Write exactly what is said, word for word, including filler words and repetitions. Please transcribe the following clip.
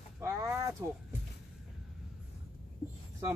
ป้าถูก